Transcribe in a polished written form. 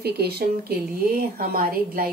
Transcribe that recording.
के लिए हमारे।